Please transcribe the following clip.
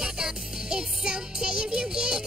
It's okay if you giggle.